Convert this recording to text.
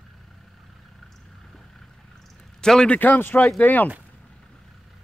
Tell him to come straight down.